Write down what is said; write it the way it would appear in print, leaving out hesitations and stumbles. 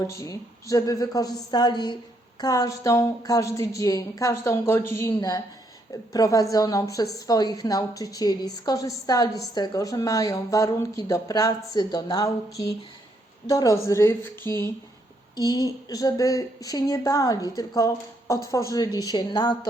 Żeby wykorzystali każdy dzień, każdą godzinę prowadzoną przez swoich nauczycieli, skorzystali z tego, że mają warunki do pracy, do nauki, do rozrywki i żeby się nie bali, tylko otworzyli się na to,